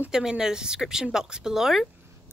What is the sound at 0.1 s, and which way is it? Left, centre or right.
Speech, centre.